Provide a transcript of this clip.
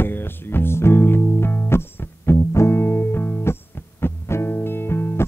Yes, you see.